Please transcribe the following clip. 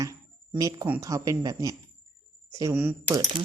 เม็ดของเขาเป็นแบบเนี้ย สายลุงเปิดทั้ง